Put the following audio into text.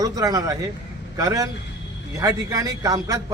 चालूच राहणार आहे, कारण ह्या ठिकाणी कामकाज.